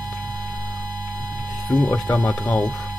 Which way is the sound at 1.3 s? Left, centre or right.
Right.